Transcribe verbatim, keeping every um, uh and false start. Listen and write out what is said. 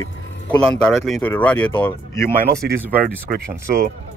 coolant directly into the radiator, you might not see this very description. So.